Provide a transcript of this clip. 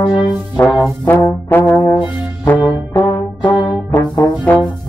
(no speech)